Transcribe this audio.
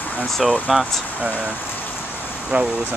And so that Raoul is